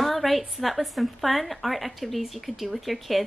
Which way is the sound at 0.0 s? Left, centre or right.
Centre.